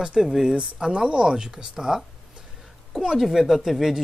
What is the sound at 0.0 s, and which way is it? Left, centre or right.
A woman's voice, centre.